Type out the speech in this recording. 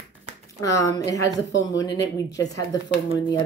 It has a full moon in it. We just had the full moon the